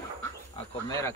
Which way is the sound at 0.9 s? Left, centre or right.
Centre.